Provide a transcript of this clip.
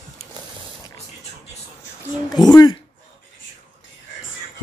ओए।